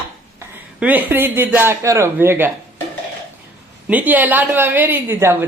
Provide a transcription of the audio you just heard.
Very દીધા, કરો ભેગા. નીતિયા લાડવા વેરી દીધા.